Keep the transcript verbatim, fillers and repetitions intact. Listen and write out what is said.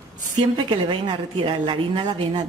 Siempre que le vayan a retirar la harina a la avena,